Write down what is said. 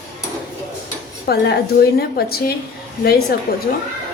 ધોઈને પછી લઈ શકો છો.